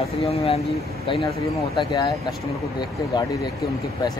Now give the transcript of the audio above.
नर्सरियों में मैम जी, कई नर्सरियों में होता क्या है, कस्टमर को देख के, गाड़ी देख के उनके पैसे।